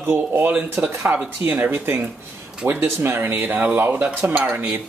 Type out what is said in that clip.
Go all into the cavity and everything with this marinade and allow that to marinate.